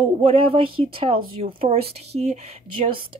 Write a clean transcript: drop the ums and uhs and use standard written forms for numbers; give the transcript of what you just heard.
Whatever he tells you, first he just